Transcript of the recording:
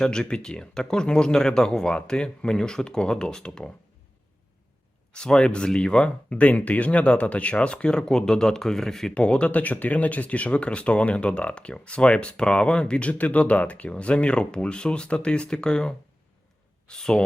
ChatGPT. Також можна редагувати меню швидкого доступу. Свайп зліва, день тижня, дата та час, QR-код додатку Wearfit, погода та 4 найчастіше використованих додатків. Свайп справа, віджити додатків, заміру пульсу з статистикою, сон.